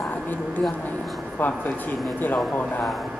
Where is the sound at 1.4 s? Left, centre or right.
Left.